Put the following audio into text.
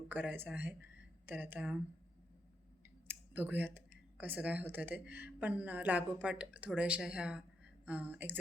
करायचं आहे. तर आता बघूयात कसं काय होतं ते. पण लागोपाठ थोड्याशा ह्या.